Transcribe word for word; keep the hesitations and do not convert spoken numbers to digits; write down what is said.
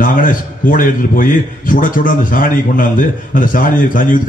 நாங்களே கூடை எடுத்துகிட்டு போய் சுட சுட அந்த சாணியை கொண்டாந்து அந்த சாணியை தண்ணி ஊற்றி.